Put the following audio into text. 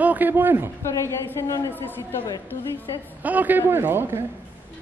Oh, qué bueno. Pero ella dice: "No necesito ver". Tú dices. Oh, qué bueno, ok.